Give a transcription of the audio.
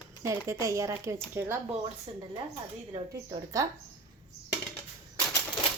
നേരത്തെ തയ്യാറാക്കി വെച്ചിട്ടുള്ള ബോൾസ് ഉണ്ടല്ലോ, അത് ഇതിലോട്ട് ഇട്ട് കൊടുക്കാം.